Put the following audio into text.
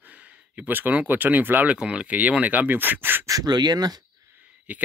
Y pues con un colchón inflable como el que llevo en el camping, lo llenas. Y